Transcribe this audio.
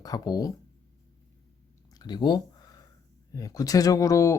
하고, 그리고 구체적으로